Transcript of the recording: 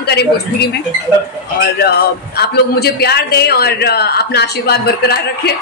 करें भोजपुरी में और आप लोग मुझे प्यार दें और अपना आशीर्वाद बरकरार रखें।